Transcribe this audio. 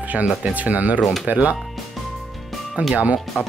Facendo attenzione a non romperla, andiamo a